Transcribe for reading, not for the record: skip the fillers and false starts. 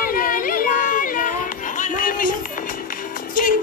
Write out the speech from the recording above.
La la la. My name is.